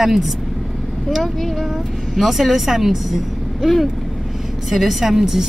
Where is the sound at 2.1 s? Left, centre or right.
Centre.